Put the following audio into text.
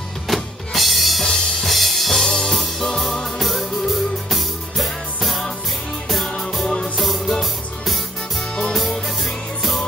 Dessa fina år som gått. Och det finns så.